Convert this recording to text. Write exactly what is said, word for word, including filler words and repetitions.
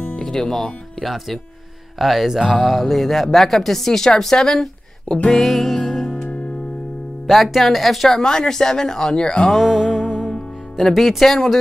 You can do them all. You don't have to. Uh, is a holly that back up to C sharp seven will be back down to F sharp minor seven on your own. Then a B ten, we'll do.